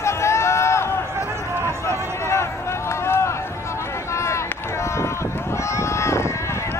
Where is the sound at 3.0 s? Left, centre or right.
Left.